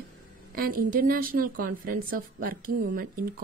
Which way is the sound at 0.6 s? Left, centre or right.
Right.